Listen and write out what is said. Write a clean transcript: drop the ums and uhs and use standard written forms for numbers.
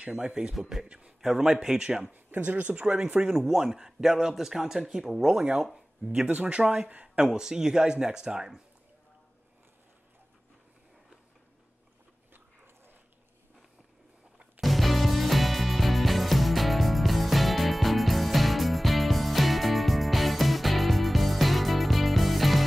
Share my Facebook page. Head over to my Patreon. Consider subscribing for even $1 to help this content keep rolling out. Give this one a try, and we'll see you guys next time.